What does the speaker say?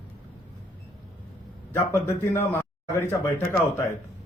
ज्या पद्धतीनं महाआघाडीच्या बैठका होत आहेत.